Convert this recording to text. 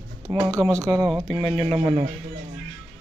Ito mga kamaskara, oh, tingnan nyo naman oh.